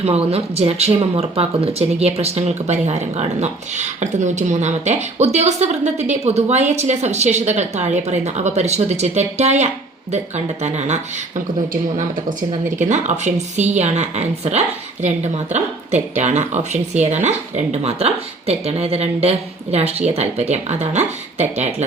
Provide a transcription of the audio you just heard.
മാകുന്നു, ജനക്ഷേമം ഉറപ്പാക്കുന്നു, ജനകീയ പ്രശ്നങ്ങൾക്ക് പരിഹാരം കാണുന്നു. അടുത്ത 103-ാമത്തെ, ഉദ്യോഗസ്ഥ വൃന്ദത്തിന്റെ പൊതുവായ ചില സവിശേഷതകൾ താഴെ പറയുന്നു. അവ പരിശോധിച്ച് തെറ്റായ ഇത് കണ്ടെത്താനാണ് നമുക്ക് 103-ാമത്തെ ക്വസ്റ്റ്യൻ തന്നിരിക്കുന്ന. ഓപ്ഷൻ സി ആണ് ആൻസർ. രണ്ട് മാത്രം തെറ്റാണ്. ഓപ്ഷൻ സി ഏതാണ്? രണ്ട് മാത്രം തെറ്റാണ്. ഏത് രണ്ട്? രാഷ്ട്രീയ താല്പര്യം, അതാണ് തെറ്റായിട്ടുള്ളത്.